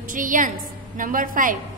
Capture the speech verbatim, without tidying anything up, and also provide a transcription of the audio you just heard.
Nutrients. Number five.